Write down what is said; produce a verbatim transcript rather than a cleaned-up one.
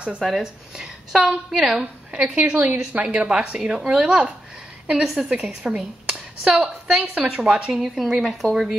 That is. So, you know, occasionally you just might get a box that you don't really love. And this is the case for me. So, thanks so much for watching. You can read my full review.